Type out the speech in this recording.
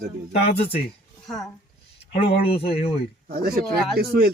ताजच आहे. हा. हळूहळू असं हे होईल. जशी प्रॅक्टिस होईल.